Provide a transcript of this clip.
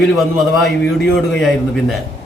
വന്നു, അഥവാ ഈ വീഡിയോ ഇടുകയായിരുന്നു. പിന്നെ.